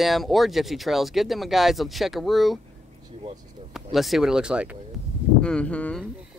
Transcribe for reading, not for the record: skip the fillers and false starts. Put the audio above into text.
Them or Gypsy Trails. Give them guys a checkaroo. Let's see what it looks like.